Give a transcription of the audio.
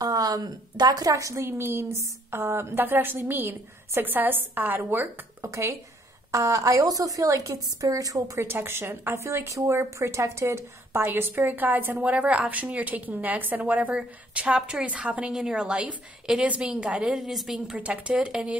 That could actually mean success at work, okay? I also feel like it's spiritual protection. I feel like you are protected by your spirit guides, and whatever action you're taking next and whatever chapter is happening in your life, it is being guided, it is being protected, and it